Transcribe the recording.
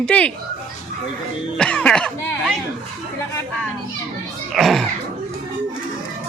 Hindi.